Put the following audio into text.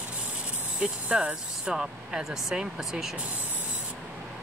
It does stop at the same position.